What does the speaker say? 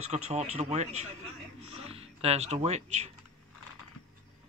Let's go talk to the witch. There's the witch.